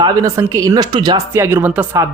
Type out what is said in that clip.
ಸಾವಿನ ಸಂಖ್ಯೆ ಇನ್ನಷ್ಟು ಜಾಸ್ತಿ ಆಗಿರುವಂತ ಸಾಧ್ಯತೆ.